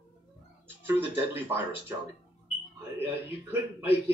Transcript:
Through the deadly virus, Charlie. You couldn't make